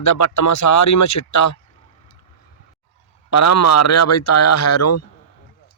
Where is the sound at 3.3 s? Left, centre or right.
Left.